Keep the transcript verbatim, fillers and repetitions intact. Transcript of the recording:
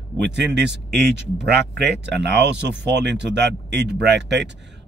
Within this age bracket, and I also fall into that age bracket.